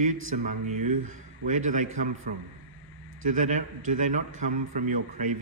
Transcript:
Disputes among you, where do they come from? Do they not come from your craving?